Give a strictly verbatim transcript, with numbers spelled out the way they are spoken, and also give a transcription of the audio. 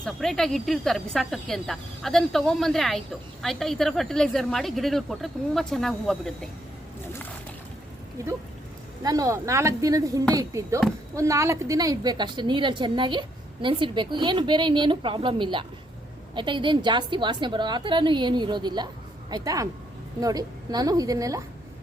ಸಪ್ರೇಟಾಗಿ ಇಟ್ಟಿರ್ತಾರೆ ಬಿಸಾಕಕ್ಕೆ ಅಂತ. ಅದನ್ನು ತೊಗೊಂಬಂದರೆ ಆಯಿತು, ಆಯಿತಾ? ಈ ಥರ ಫರ್ಟಿಲೈಸರ್ ಮಾಡಿ ಗಿಡಗಳು ಕೊಟ್ಟರೆ ತುಂಬ ಚೆನ್ನಾಗಿ ಹೂವು ಬಿಡುತ್ತೆ. ನೋಡಿ, ಇದು ನಾನು ನಾಲ್ಕು ದಿನದ ಹಿಂದೆ ಇಟ್ಟಿದ್ದು. ಒಂದು ನಾಲ್ಕು ದಿನ ಇಡಬೇಕಷ್ಟೆ. ನೀರಲ್ಲಿ ಚೆನ್ನಾಗಿ ನೆನೆಸಿಡ್ಬೇಕು. ಏನು ಬೇರೆ ಇನ್ನೇನು ಪ್ರಾಬ್ಲಮ್ ಇಲ್ಲ, ಆಯಿತಾ? ಇದೇನು ಜಾಸ್ತಿ ವಾಸನೆ ಬರೋ ಆ ಥರನೂ ಏನು ಇರೋದಿಲ್ಲ, ಆಯಿತಾ? ನೋಡಿ, ನಾನು ಇದನ್ನೆಲ್ಲ.